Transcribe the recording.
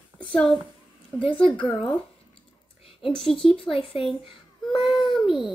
So there's a girl, and she keeps like saying, "Mommy."